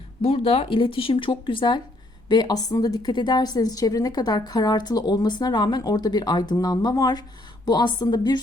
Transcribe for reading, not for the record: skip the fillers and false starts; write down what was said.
Burada iletişim çok güzel ve aslında dikkat ederseniz çevre ne kadar karartılı olmasına rağmen orada bir aydınlanma var. Bu aslında bir